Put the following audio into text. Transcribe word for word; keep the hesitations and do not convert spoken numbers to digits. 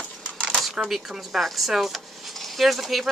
Scrubby comes back. So here's the paper.